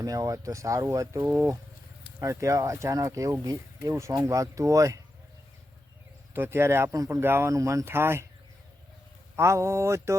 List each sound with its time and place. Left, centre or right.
0.0 s speech: right
2.1 s speech: right
6.3 s speech: right
9.3 s speech: right